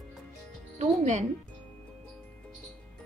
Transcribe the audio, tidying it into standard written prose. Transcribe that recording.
Two men.